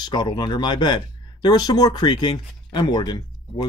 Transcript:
Scuttled under my bed. There was some more creaking, and Morgan was.